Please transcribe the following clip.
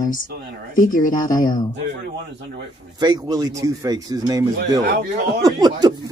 Still anorexic. Figure it out, IO. 141 is underweight for me. Fake Willie Two Fakes. His name is Bill. How tall are you? What the